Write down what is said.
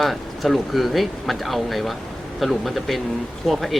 สรุปคือเฮ้ยมันจะเอาไงวะ สรุปมันจะเป็นพวกพระเอก